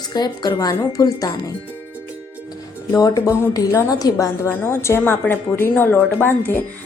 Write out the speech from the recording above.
Subscribe કરવાનું ભૂલતા નહીં. લોટ બહુ ઢીલો નથી બાંધવાનો, જેમ આપણે પૂરીનો લોટ બાંધીએ.